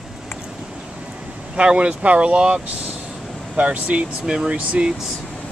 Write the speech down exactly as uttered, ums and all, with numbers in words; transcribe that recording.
Power windows, power locks, power seats, memory seats.